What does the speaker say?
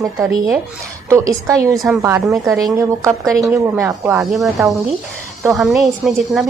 में तरी है, तो इसका यूज़ हम बाद में करेंगे। वो कब करेंगे वो मैं आपको आगे बताऊंगी। तो हमने इसमें जितना भी